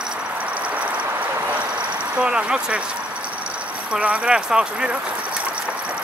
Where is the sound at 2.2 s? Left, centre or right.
Centre.